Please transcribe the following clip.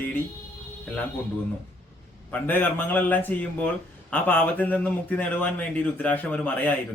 എല്ലാം കൊണ്ടുവന്നു. പണ്ട് കർമ്മങ്ങളെല്ലാം ചെയ്യുമ്പോൾ ആ പാപത്തിൽ നിന്നും മുക്തി നേടുവാൻ വേണ്ടി രുദ്രാക്ഷം ഒരു മറയായിരുന്നു.